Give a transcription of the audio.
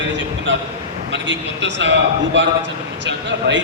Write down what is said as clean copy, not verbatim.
చెప్తున్నారు. మనకి కొత్త భూభారతి చట్టం వచ్చాక.